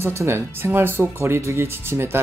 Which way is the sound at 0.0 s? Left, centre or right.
Right.